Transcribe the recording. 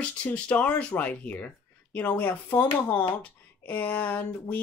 Two stars right here. You know, we have Fomalhaut and we